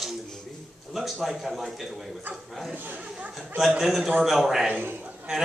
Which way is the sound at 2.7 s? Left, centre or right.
Right.